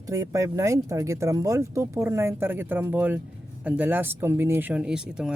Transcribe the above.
359 target rumble, 249 target rumble, and the last combination is itong